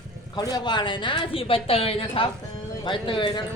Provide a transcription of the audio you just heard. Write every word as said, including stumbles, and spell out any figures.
เขาเรียกว่าอะไรนะที่ใบเตยนะครับ ใบเตยนะ